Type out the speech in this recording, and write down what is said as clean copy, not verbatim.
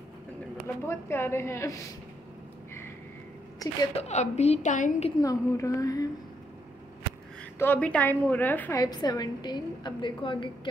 मैंने बोला बहुत प्यारे हैं। ठीक है, तो अभी टाइम कितना हो रहा है? तो अभी टाइम हो रहा है 5:17। अब देखो आगे क्या।